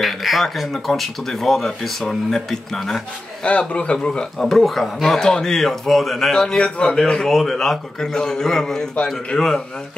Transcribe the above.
Letake in končno tudi voda je pisalo nepitna, ne? Ja, bruha, bruha. A bruha? No, to ni od vode, ne. To ni od vode. To ni od vode, lahko kar nadaljujemo, ne.